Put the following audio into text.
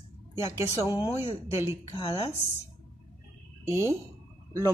ya que son muy delicadas y lo